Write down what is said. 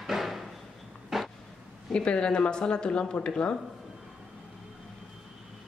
இப்போ இதில் இந்த மசாலா தூள்லாம் போட்டுக்கலாம்.